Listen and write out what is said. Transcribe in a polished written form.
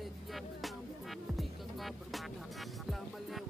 Dia menampung jika kau berminat. Lama lewat.